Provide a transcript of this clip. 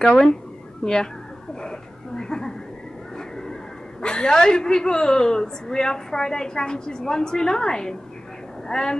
Going? Yeah. Yo peoples, we are Friday Challenges 129.